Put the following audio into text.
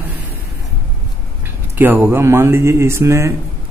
क्या होगा, मान लीजिए इसमें।